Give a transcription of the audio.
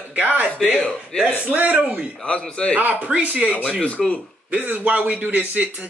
God damn, that slid on me. I was gonna say. I appreciate you. I went to school. This is why we do this shit.